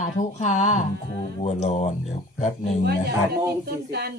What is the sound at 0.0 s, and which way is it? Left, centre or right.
Speech, left.